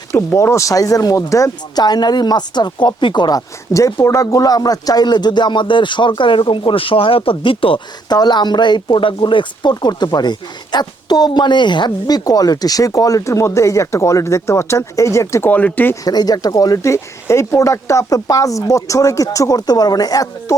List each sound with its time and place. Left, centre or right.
0.3 s speech: left
1.8 s speech: left
3.3 s speech: left
15.4 s speech: centre
16.0 s speech: left